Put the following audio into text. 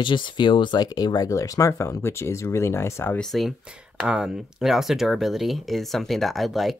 It just feels like a regular smartphone, which is really nice, obviously. And also durability is something that I like.